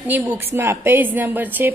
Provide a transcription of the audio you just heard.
ની બુક્સમાં page number છે.